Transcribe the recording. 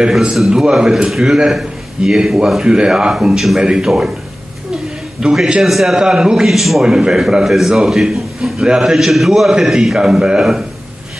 Veprës së duarve të tyre, jepu atyre hakun që meritojnë. Duke qenë se ata nuk i çmojnë veprat e Zotit dhe atë që duart e tij kanë bërë.